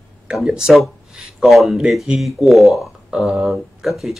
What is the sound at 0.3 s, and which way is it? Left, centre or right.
Speech, centre.